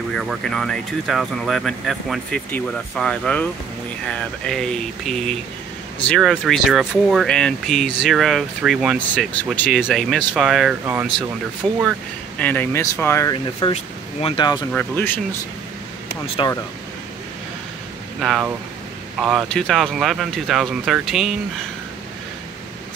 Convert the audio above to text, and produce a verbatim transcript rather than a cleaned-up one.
We are working on a two thousand eleven F one fifty with a five oh. We have a P zero three zero four and P zero three one six, which is a misfire on cylinder four and a misfire in the first one thousand revolutions on startup. Now, uh, two thousand eleven, two thousand thirteen,